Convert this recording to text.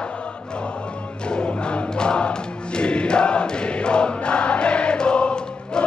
고난과 시련이 온다 해도.